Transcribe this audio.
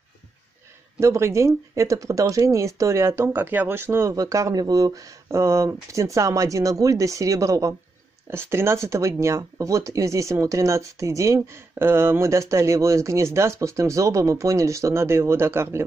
Добрый день! Это продолжение истории о том, как я вручную выкармливаю птенца Мадина Гульда серебро с 13-го дня. Вот и здесь ему 13-й день. Мы достали его из гнезда с пустым зобом и поняли, что надо его докармливать.